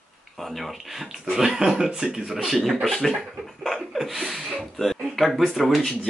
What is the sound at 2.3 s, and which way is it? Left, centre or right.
Speech, centre.